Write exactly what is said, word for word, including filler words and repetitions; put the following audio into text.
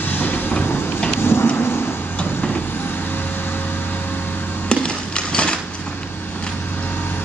(no speech)